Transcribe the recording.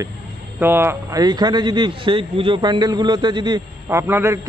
তো এইখানে যদি সেই পুজো প্যান্ডেলগুলোতে যদি আপনাদের।